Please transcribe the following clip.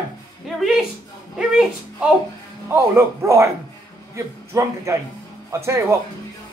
Here he is. Here he is. Oh, look, Brian, you're drunk again. I tell you what.